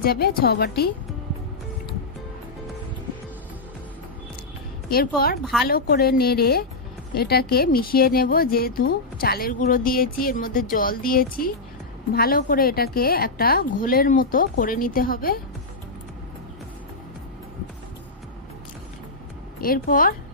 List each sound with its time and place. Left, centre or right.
0.0 s speech: left
4.8 s speech: left
5.4 s a woman's voice: centre
5.7 s speech: left
19.6 s speech: left